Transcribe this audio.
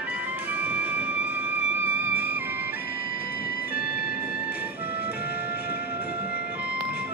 (no speech)